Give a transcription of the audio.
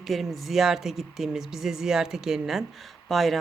Ziyarete gittiğimiz, bize ziyarete gelinen bayram.